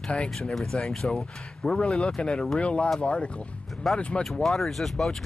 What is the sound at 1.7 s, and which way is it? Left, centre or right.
Speech, centre.